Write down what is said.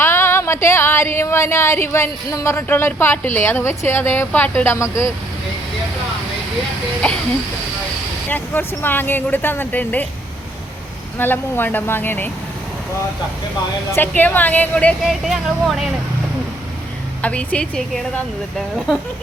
ആ മറ്റേ ആര്യവൻ ആര്യവൻ എന്നും പറഞ്ഞിട്ടുള്ള ഒരു പാട്ടില്ലേ, അത് വെച്ച് അതേ പാട്ടിടാം നമുക്ക്. ഞങ്ങൾക്ക് കുറച്ച് മാങ്ങയും കൂടി തന്നിട്ടുണ്ട്. നല്ല മൂവാണ്ടൻ മാങ്ങയാണേ. ചക്കയും മാങ്ങയും കൂടിയൊക്കെ ആയിട്ട് ഞങ്ങൾ പോണേണ്. അപ്പൊ ഈ ചേച്ചിയൊക്കെയാണ് തന്നത് കേട്ടോ.